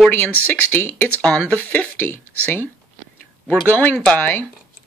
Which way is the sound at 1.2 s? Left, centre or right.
Centre.